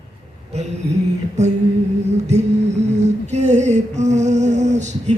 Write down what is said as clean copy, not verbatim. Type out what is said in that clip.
पल पल दिल के पास. ही.